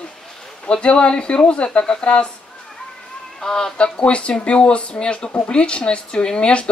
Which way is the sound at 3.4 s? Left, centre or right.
Centre.